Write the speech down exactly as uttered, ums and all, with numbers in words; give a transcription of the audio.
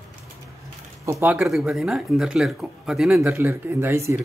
இப்போ பார்க்குறதுக்கு பார்த்தீங்கன்னா இந்த இடத்துல இருக்கும். பார்த்தீங்கன்னா இந்த இடத்துல இருக்குது இந்த ஐசி இருக்குது.